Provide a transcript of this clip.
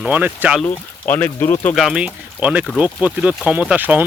অনেক চালু, অনেক দ্রুতগামী, অনেক রোগ প্রতিরোধ ক্ষমতা সহন।